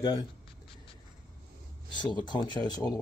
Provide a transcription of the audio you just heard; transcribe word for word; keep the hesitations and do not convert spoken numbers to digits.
Silver conchos all the way.